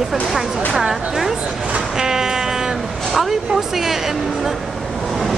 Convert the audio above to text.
Different kinds of characters, and I'll be posting it in.